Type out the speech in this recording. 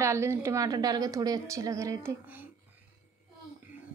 टमाटर डाल के थोड़े अच्छे लग रहे थे।